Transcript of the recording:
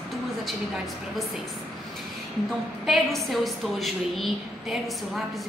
Duas atividades para vocês. Então pega o seu estojo aí, pega o seu lápis e